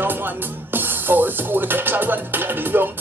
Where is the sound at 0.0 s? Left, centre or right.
Right.